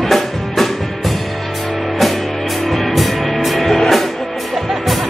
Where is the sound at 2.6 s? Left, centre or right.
Centre.